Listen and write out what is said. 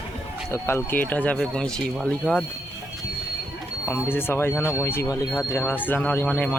তো কালকে এটা যাবে বৈঁচি বালিঘাট। কম বেশি সবাই জানো বৈঁচি বালিঘাট 1 জানুয়ারি মানে।